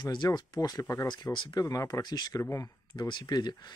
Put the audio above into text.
Можно сделать после покраски велосипеда на практически любом велосипеде.